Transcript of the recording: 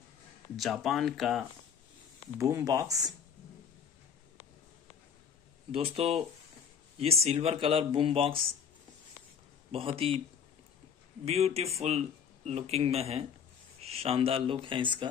Japan का boom box. दोस्तों ये silver colour boom box बहुत ही ब्यूटीफुल लुकिंग में है, शानदार लुक है इसका।